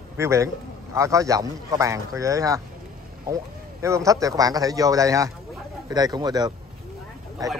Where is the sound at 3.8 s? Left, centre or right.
Centre.